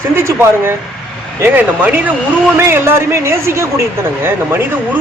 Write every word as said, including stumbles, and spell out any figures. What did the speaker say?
சிந்திச்சு பாருங்க. ஏங்க, இந்த மனித உருவமே எல்லாருமே நேசிக்கக்கூடியதுதானங்க. இந்த மனித உருவ.